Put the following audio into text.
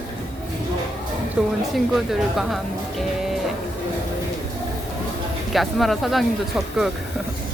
좋은 친구들과 함께 이렇게 아스마라 사장님도 적극.